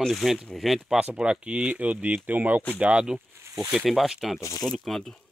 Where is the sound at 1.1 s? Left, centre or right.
Right.